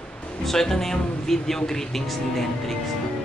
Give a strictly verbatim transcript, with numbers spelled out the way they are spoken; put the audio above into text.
So, ito na yung video greetings ni Dentrix.